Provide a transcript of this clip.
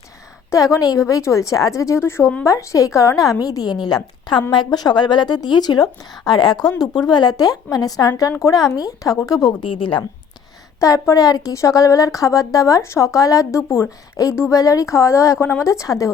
তো এখন এইভাবেই চলছে। আজকে যেহেতু সোমবার, সেই কারণে আমিই দিয়ে নিলাম। ঠাম্মা একবার সকালবেলাতে দিয়েছিল, আর এখন দুপুরবেলাতে মানে স্নান টান করে আমি ঠাকুরকে ভোগ দিয়ে দিলাম। তারপরে আর কি সকালবেলার খাবার দাবার, সকাল আর দুপুর এই দুবেলারই খাওয়া দাওয়া এখন আমাদের ছাদে।